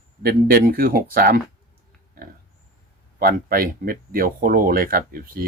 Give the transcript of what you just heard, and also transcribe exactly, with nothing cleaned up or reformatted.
เด่นเด่นๆคือหกสาม ฟันไปเม็ดเดียวโคโลเลยครับ FC.